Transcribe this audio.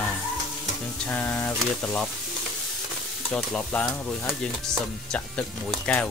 យើងឆាវាត្រឡប់ចុះត្រឡប់ឡើងរួចហើយយើងសឹមចាក់ទឹកមួយកែវ។